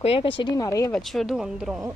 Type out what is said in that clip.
கொய்யாக்காய் செடி நிறைய வச்சதும் வந்துடும்.